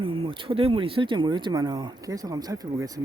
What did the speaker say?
뭐 초대물이 있을지 모르겠지만 계속 한번 살펴보겠습니다.